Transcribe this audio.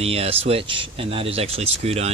The switch, and that is actually screwed on.